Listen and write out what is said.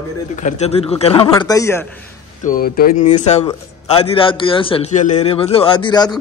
तो खर्चा तो इनको करना पड़ता ही है। तो तौहीद मीर साहब आधी रात को यहाँ सेल्फियाँ ले रहे हैं, मतलब आधी रात को।